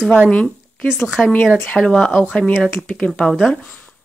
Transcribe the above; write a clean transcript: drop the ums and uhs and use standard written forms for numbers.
Vanille، كيس الخميره الحلوى أو خميره ال baking powder.